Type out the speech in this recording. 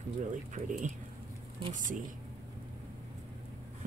Really pretty. We'll see.